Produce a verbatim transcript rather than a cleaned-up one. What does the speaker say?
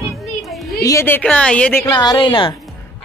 ये देखना, ये देखना, आ रहे ना.